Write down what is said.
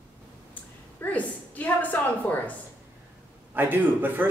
Bruce, do you have a song for us? I do, but first